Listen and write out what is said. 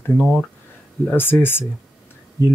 التينور الأساسي.